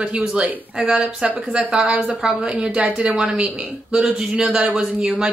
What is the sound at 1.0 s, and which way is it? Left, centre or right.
A woman's voice, right.